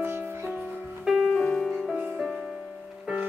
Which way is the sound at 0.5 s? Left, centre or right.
Right.